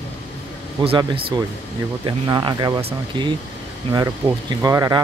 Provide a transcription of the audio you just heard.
os abençoe. E eu vou terminar a gravação aqui no aeroporto de Guararapes.